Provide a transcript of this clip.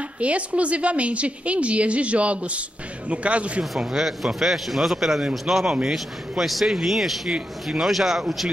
Exclusivamente em dias de jogos. No caso do FIFA FanFest, nós operaremos normalmente com as 6 linhas que nós já utilizamos.